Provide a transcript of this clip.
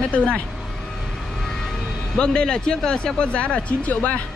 Từ này. Vâng, đây là chiếc xe có giá là 9,3 triệu.